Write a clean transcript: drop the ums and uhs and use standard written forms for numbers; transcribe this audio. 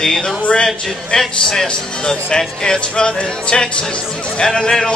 See the wretched excess, the fat cats running Texas, and a little.